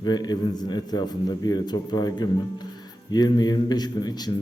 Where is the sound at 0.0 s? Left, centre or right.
Centre.